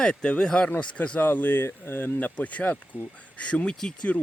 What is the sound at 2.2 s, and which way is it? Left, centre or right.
Speech, left.